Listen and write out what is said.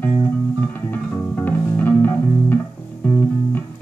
(no speech)